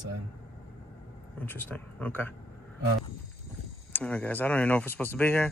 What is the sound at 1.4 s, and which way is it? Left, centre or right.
Speech, centre.